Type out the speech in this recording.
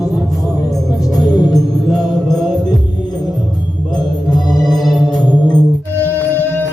सगळे स्पष्ट येऊ दे. वल्लभ दिगंबरा.